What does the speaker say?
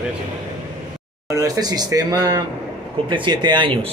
Bueno, este sistema cumple 7 años.